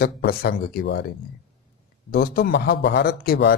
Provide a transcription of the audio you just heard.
प्रसंग के बारे में। दोस्तों, महाभारत के बारे।